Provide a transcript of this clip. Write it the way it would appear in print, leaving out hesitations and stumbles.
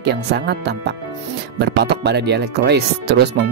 Yang sangat tampak. Berpatok pada dialek Quraisy, terus.